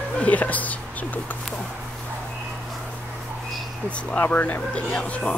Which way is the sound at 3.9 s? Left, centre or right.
Left.